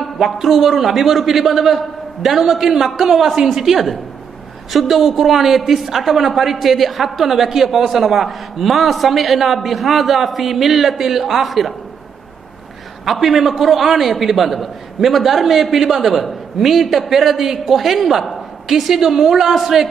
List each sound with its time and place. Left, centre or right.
0.0 s a man's voice: centre
13.0 s a woman's voice: centre